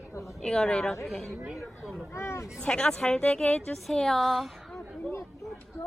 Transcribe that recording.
이거를 이렇게. 제가 잘 되게 해주세요.